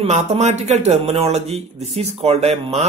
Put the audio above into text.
In mathematical terminology, this is called a